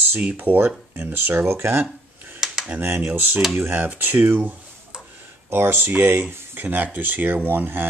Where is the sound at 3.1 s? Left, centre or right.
Right.